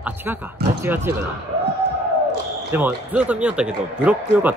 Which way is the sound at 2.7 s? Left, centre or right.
Centre.